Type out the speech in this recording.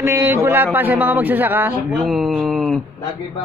Ni Gulapa sa mga magsasaka? Yung.